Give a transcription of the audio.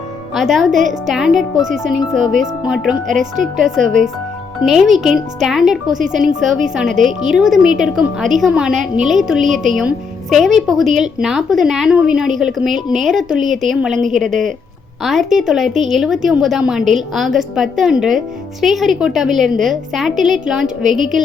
அதாவது standard positioning service மற்றும் restricted service. நேவிக்கின் standard positioning service ஆனது 20 மீட்டருக்கும் அதிகமான நிலை துல்லியத்தையும் சேவை பகுதியில் 40 நானோ வினாடிகளுக்கு மேல் நேர துல்லியத்தையும் வழங்குகிறது. 1979ஆம் ஆண்டில் ஆகஸ்ட் 10 அன்று ஸ்ரீஹரிகோட்டாவிலிருந்து satellite launch vehicle.